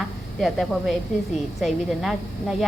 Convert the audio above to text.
แล้วแต่พ่อแม่เอฟซีสิใช้วิจารณญา